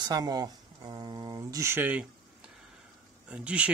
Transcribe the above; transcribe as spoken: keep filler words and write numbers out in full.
Samo dzisiaj. Dzisiaj.